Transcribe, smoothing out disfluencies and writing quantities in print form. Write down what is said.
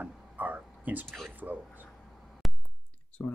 Our inspiratory flows. So in